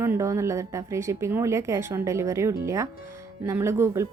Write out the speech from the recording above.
ഉണ്ടോ എന്നുള്ളത് കേട്ടോ. ഫ്രീ ഷിപ്പിങ്ങും ഇല്ല, ക്യാഷ് ഓൺ ഡെലിവറിയും ഇല്ല. നമ്മൾ ഗൂഗിൾ